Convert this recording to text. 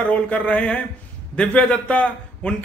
Role कर रहे हैं। दिव्या दत्ता उनके।